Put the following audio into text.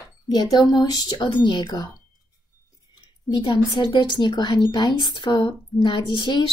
Wiadomość od niego. Witam serdecznie, kochani Państwo, na dzisiejszym.